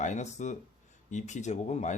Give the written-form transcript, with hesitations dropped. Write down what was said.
마이너스 2p 제곱은.